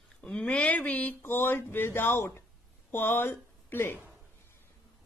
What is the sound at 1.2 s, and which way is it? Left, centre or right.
Speech, left.